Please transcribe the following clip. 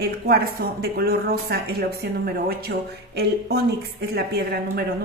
El cuarzo de color rosa es la opción número 8. El ónix es la piedra número